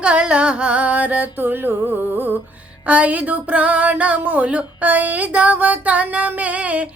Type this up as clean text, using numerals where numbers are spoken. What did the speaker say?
మంగళహారతులు. ఐదు ప్రాణములు ఐదవతనమే.